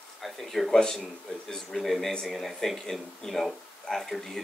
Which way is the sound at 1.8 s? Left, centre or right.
Centre.